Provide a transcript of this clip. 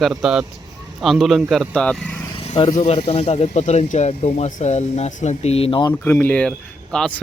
करतात, आंदोलन करतात. अर्ज भरताना कागदपत्रांच्या domicile, nationality, non creamy layer, caste.